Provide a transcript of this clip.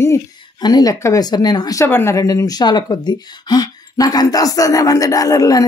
అని లెక్క వేశారు. నేను ఆశపడిన 2 నిమిషాల కొద్దీ, నాకు అంత వస్తుంది $100 అని.